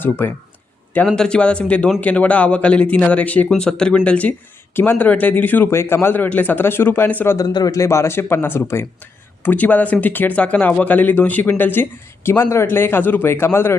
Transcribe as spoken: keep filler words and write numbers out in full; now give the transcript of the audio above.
रुपये. त्यानंतरची बाजार समिती दोन केंदवाडा, आवक आलेली तीन हजार एकशे एकोणसत्तर क्विंटलची. किमान दर भेटले दीडशे रुपये, कमाल दर भेटले सतराशे रुपये आणि सर्वात दर भेटले बाराशे पन्नास रुपये. पुढची बाजार समिती खेड चाकण, आवक आलेली दोनशे क्विंटलची. किमान दर भेटले एक हजार रुपये, कमाल दर.